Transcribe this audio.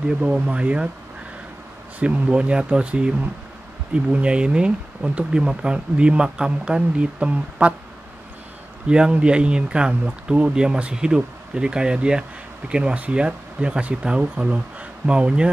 Dia bawa mayat si emboknya atau si ibunya ini untuk dimakamkan di tempat yang dia inginkan waktu dia masih hidup. Jadi kayak dia bikin wasiat, dia kasih tahu kalau maunya.